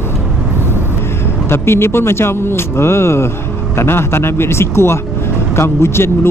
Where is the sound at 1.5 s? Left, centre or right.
Left.